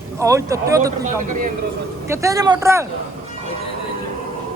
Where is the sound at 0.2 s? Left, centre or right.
Centre.